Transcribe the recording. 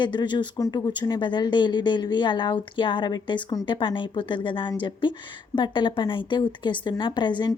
ఎదురు చూసుకుంటూ కూర్చునే బదులు డైలీ డైలీ అలా ఉతికి ఆరబెట్టేసుకుంటే పని అయిపోతుంది కదా అని చెప్పి బట్టల పని అయితే ఉతికేస్తున్నా. ప్రజెంట్.